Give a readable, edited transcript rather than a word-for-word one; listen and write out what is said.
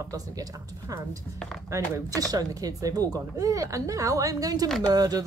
Doesn't get out of hand. Anyway, we've just shown the kids, they've all gone, and now I'm going to murder